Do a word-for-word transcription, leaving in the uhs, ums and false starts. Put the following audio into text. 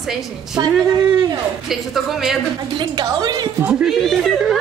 Sei, gente. Faz melhor que eu. Gente, eu tô com medo. Ai, que legal, gente. Fofinho.